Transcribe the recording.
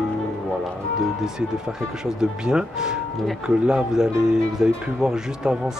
Voilà, d'essayer de faire quelque chose de bien. Donc là, vous avez pu voir juste avant.